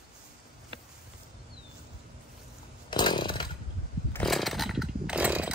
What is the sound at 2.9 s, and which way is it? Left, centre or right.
Chainsaw, centre.